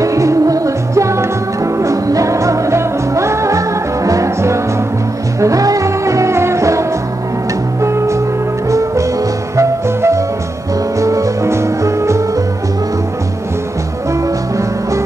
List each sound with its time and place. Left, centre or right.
0.0 s music: right
14.6 s music: right